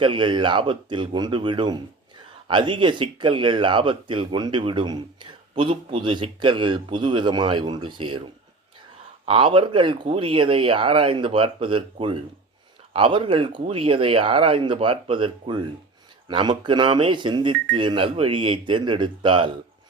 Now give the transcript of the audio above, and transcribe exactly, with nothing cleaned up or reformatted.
சிக்கல்கள் ஆபத்தில் கொண்டுவிடும். அதிக சிக்கல்கள் ஆபத்தில் கொண்டுவிடும். புது புது சிக்கல்கள் புதுவிதமாய் ஒன்று சேரும். அவர்கள் கூறியதை ஆராய்ந்து பார்ப்பதற்குள் அவர்கள் கூறியதை ஆராய்ந்து பார்ப்பதற்குள் நமக்கு நாமே சிந்தித்து நல்வழியை தேர்ந்தெடுத்தால்.